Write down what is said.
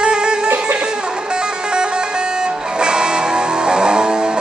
(no speech)